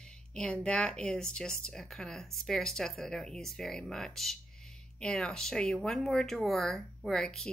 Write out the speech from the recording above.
And that is just a kind of spare stuff that I don't use very much. And I'll show you one more drawer where I keep.